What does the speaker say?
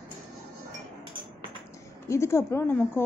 இதுக்கப்புறம் நம்ம